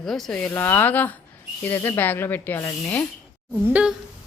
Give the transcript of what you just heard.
So ఇలాగా ఇదైతే బ్యాగ్లో పెట్టేయాలండి. ఉండు.